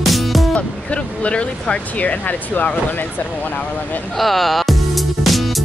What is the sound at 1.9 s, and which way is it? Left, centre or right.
Speech, left.